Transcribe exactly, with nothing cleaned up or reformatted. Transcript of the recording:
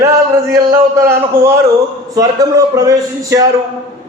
బిలాల్ రజియల్లాహు తఆలా అన్హు వారు స్వర్గంలో ప్రవేశించారు.